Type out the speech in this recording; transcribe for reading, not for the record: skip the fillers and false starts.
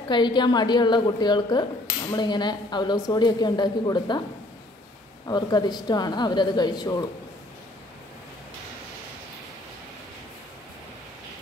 കഴിക്കാൻ മടിയുള്ള കുട്ടികൾക്ക് നമ്മളിങ്ങനെ അവലോസ് പൊടിയൊക്കെ ഉണ്ടാക്കി കൊടുത്താൽ അവർക്കതിഷ്ടമാണ്, അവരത് കഴിച്ചോളും.